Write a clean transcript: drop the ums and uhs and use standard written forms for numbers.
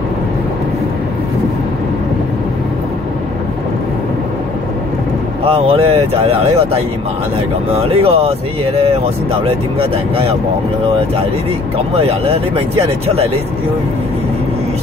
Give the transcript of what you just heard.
啊！我咧就係嗱，呢個第二晚係咁啊！呢個死嘢咧，我先頭咧點解突然間又講咗咧？就係呢啲咁嘅人咧，你明知人哋出嚟，你要預。